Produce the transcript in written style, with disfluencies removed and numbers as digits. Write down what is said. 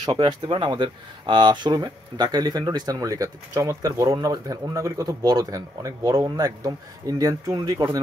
শপে আসতে পারেন, আমাদের শোরুমে, ঢাকা elephant road, eastern মল্লিকাতে। চমৎকার বড় ওড়না দেখেন, ওড়নাগুলি কত বড় দেখেন, অনেক বড় ওড়না, একদম ইন্ডিয়ান চুনরি কটনের।